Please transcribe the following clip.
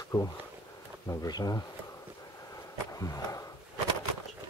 Dobrze.